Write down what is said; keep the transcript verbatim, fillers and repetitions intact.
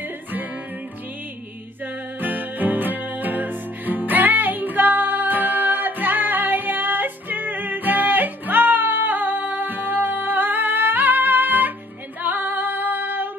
In Jesus. Thank God that yesterday's gone and all.